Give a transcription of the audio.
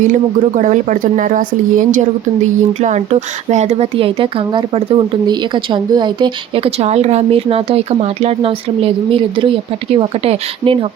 వీళ్ళు ముగ్గురు గొడవలు పడుతున్నారు, అసలు ఏం జరుగుతుంది ఈ ఇంట్లో అంటూ వేదవతి అయితే కంగారు పడుతూ ఉంటుంది. ఇక చందు అయితే ఇక చాలురా, మీరు నాతో ఇక మాట్లాడిన అవసరం లేదు, మీరిద్దరూ ఎప్పటికీ ఒకటే, నేను.